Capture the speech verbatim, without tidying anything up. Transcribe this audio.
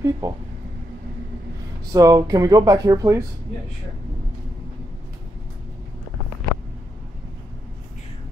People. So, can we go back here, please? Yeah, sure.